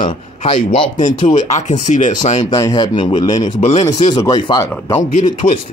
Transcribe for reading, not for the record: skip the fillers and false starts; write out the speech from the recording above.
How he walked into it, I can see that same thing happening with Lennox. But Lennox is a great fighter. Don't get it twisted.